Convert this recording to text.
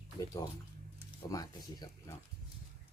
ใบตองประมาณจังซี่ครับพี่น้อง